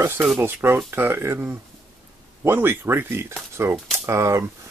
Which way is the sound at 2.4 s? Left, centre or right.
Right.